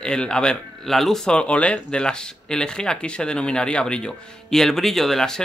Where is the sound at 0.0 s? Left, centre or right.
Centre.